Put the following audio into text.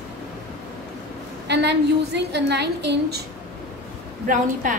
And I'm using a 9-inch brownie pan.